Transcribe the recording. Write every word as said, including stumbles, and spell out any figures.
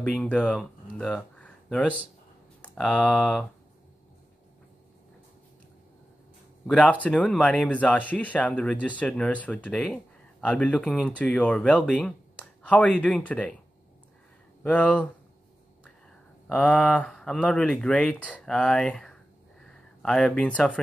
Being the the nurse. Uh, good afternoon. My name is Ashish. I'm the registered nurse for today. I'll be looking into your well-being. How are you doing today? Well, uh, I'm not really great. I I have been suffering.